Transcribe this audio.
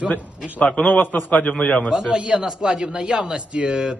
Все, вийшло. Так, воно у вас на складі в наявності. Воно є на складі в наявності.